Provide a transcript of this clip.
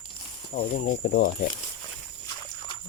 เอาจังได๋ก็ดอแท้